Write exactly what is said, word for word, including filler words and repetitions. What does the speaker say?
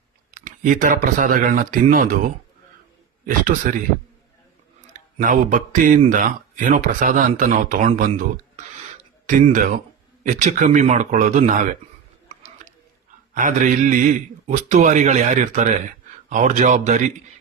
ಈ ಥರ ಪ್ರಸಾದಗಳನ್ನ ತಿನ್ನೋದು ಎಷ್ಟು ಸರಿ? ನಾವು ಭಕ್ತಿಯಿಂದ ಏನೋ ಪ್ರಸಾದ ಅಂತ ನಾವು ತಗೊಂಡು ಬಂದು ತಿಂದು ಹೆಚ್ಚು ಕಮ್ಮಿ ಮಾಡ್ಕೊಳ್ಳೋದು ನಾವೇ. ಆದರೆ ಇಲ್ಲಿ ಉಸ್ತುವಾರಿಗಳು ಯಾರಿರ್ತಾರೆ, ಅವ್ರ ಜವಾಬ್ದಾರಿ.